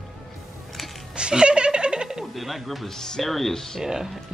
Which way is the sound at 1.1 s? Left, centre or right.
Right.